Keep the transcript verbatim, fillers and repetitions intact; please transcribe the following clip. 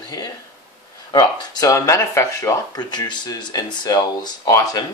Here. Alright, so a manufacturer produces and sells items.